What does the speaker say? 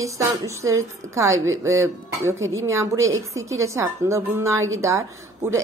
İşlem 3'leri yok edeyim. Yani buraya eksi 2 ile çarptığımda bunlar gider. Burada